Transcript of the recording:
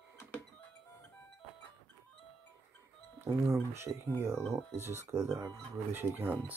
And I'm shaking it a lot, it's just because I have really shaky hands.